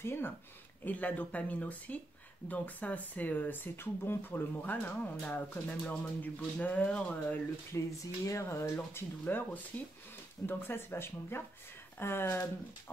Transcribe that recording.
Et de la dopamine aussi. Donc ça, c'est tout bon pour le moral, hein. On a quand même l'hormone du bonheur, le plaisir, l'antidouleur aussi. Donc ça, c'est vachement bien.